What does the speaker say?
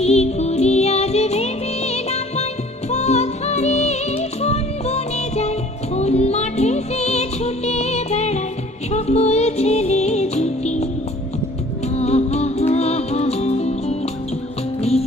কি করি আজ ভেবে না পাই, পথ হারিয়ে কোন বনে যাই, কোন মাঠে যে ছুটে বেড়ায় সকল ছেলে জুটি। আহা হা হা।